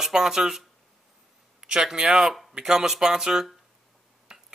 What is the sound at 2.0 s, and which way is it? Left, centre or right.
A man's voice, centre.